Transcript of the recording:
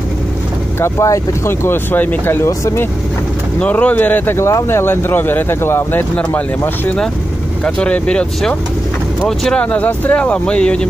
Копает потихоньку своими колесами. Но ровер — это главное, Land Rover — это главное, это нормальная машина, которая берет все. Но вчера она застряла, мы ее немного.